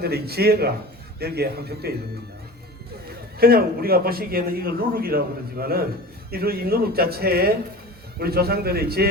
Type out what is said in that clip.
지혜가 여기에 함축되어 있는 겁니다. 그냥 우리가 보시기에는 이걸 누룩이라고 그러지만은 이 누룩 자체에 우리 조상들의 지혜.